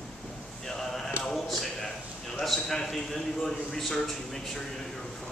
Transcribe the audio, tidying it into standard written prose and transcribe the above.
You know, and I won't say that. You know, that's the kind of thing, then you go and you research and you make sure you're